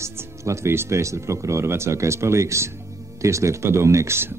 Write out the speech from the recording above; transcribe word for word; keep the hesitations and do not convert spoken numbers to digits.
Latvijas P S R prokurora vecākais palīgs, tieslietu padomnieks.